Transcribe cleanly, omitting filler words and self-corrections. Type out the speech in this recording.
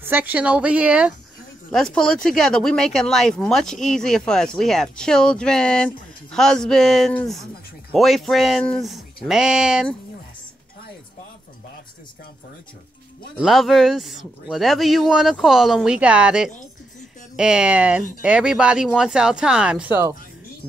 Section over here. Let's pull it together. We're making life much easier for us. We have children, husbands, boyfriends, man, lovers, whatever you want to call them, we got it. And everybody wants our time. So